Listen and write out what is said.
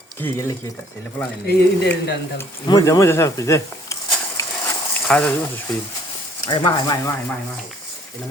কি এলে কি এটা ছেলে পোলা নেই। এই ইন্ডিয়া ইন্ডিয়া। মজা মজা সব দে। খাওয়া দাওয়া শেষ করি। আরে মাহাই মাহাই মাহাই মাহাই মাহাই।